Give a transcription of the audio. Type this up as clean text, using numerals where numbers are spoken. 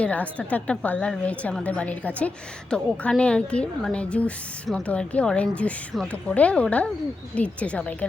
রাস্তাতে একটা পার্লার রয়েছে আমাদের বাড়ির কাছে, তো ওখানে আর কি মানে জুস মতো আর কি, অরেঞ্জ জুস মতো করে ওরা দিচ্ছে সবাইকে।